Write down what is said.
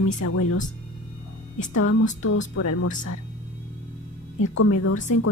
Mis abuelos estábamos todos por almorzar. El comedor se